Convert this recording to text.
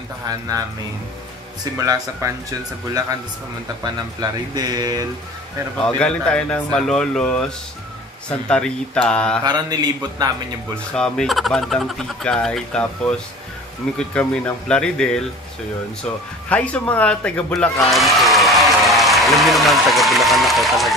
Pinuntahan namin. Simula sa Pansyon sa Bulacan, tapos pumunta pa ng Plaridel. Pero Oh, galing tayo ng Malolos, Santa Rita. Parang nilibot namin yung Bulacan. Sa may bandang Tikay, tapos umikot kami ng Plaridel. So yun. So, hi sa mga taga Bulacan. So, alam niyo naman, taga Bulacan ako talaga.